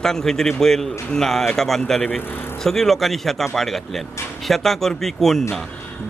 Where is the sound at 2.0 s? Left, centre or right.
Left.